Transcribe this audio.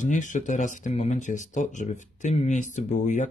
Ważniejsze teraz w tym momencie jest to, żeby w tym miejscu było jak